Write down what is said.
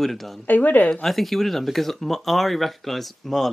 Would have done. He would have. I think he would have done, because Ari recognised Marley.